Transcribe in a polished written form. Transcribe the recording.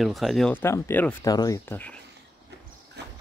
Выходила там, первый, второй этаж.